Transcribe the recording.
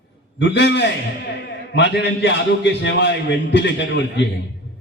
दुर्दैव आहे, माथेरानची आरोग्य सेवा व्हेंटिलेटरवरती आहे.